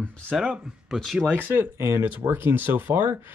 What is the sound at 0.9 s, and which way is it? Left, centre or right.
Speech, centre.